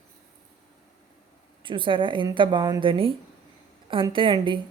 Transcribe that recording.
చూసారా ఎంత బాగుందని. అంతే అండి.